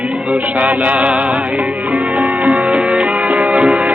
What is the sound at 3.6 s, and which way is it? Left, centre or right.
Music, centre.